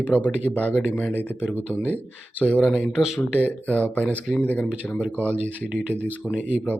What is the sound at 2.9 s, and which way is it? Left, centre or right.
Speech, centre.